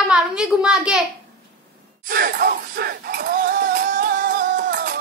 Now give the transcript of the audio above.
मारूंगी घुमा के।